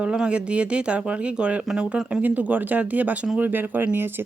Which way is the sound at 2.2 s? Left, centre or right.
Right.